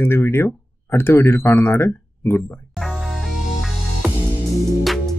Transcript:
The video. അടുത്ത വീഡിയോയിൽ കാണുന്നവരെ ഗുഡ് ബൈ.